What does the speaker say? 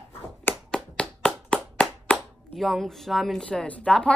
Young Simon Says. That part.